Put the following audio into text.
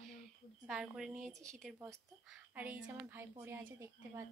বার করে নিয়েছি শীতের বস্ত্র। আর এই যে আমার ভাই পরে আছে দেখতে পাচ্ছ।